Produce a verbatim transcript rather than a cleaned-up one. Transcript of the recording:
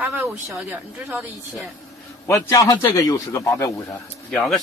八百五小点，你至少得一千。我加上这个又是个八百五十，两个。